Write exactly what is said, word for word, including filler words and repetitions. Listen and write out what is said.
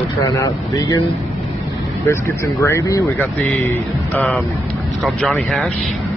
We're trying out vegan biscuits and gravy. We got the, um, it's called Johnny Hash.